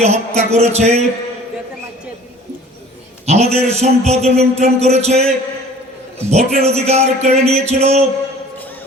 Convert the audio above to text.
হত্যা করেছে, আমাদের সম্পদ লুণ্ঠন করেছে, ভোটের অধিকার কেড়ে নিয়েছিল।